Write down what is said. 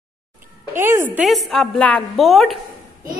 Is this a blackboard?